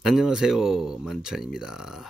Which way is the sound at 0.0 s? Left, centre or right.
Centre.